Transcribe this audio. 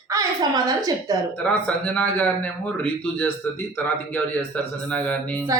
ఆయన సమాధానం చెప్తారు. తర్వాత సంజనా గారినేమో రీతు చేస్తుంది. తర్వాత ఇంకెవరు చేస్తారు సంజనా గారిని?